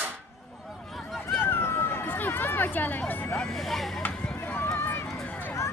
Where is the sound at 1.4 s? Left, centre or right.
Left.